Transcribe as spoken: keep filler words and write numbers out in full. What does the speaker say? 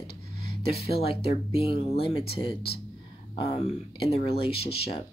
They feel like they're being limited, um, in the relationship.